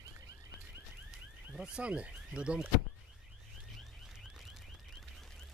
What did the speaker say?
Wracamy do domku.